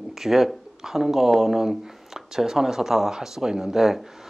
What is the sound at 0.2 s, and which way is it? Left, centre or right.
Speech, centre.